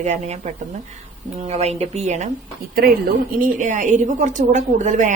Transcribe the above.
കാരണം ഞാൻ പെട്ടെന്ന് വൈൻഡപ്പ് ചെയ്യണം. ഇത്രയേ ഉള്ളൂ. ഇനി എരിവ് കുറച്ചുകൂടെ കൂടുതൽ.